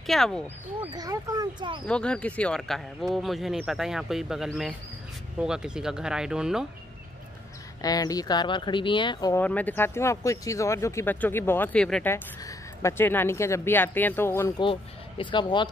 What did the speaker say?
क्या वो घर कौन सा है? वो घर किसी और का है, वो मुझे नहीं पता। यहाँ कोई बगल में होगा किसी का घर, I don't know. And ये कार वार खड़ी हुई हैं। और मैं दिखाती हूँ आपको एक चीज़ और जो कि बच्चों की बहुत फेवरेट है। बच्चे नानी के जब भी आते हैं तो उनको इसका बहुत।